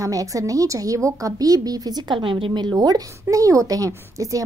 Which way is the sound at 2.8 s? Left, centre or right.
Right.